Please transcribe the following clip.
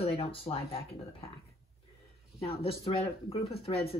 So they don't slide back into the pack. Now this group of threads